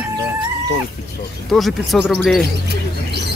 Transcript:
Да, тоже 500. Тоже 500 рублей.